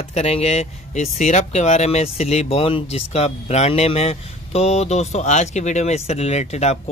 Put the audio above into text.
बात करेंगे इस सिरप के बारे में, सिलीबोन जिसका ब्रांड नेम है। तो दोस्तों आज की वीडियो में इससे रिलेटेड आपको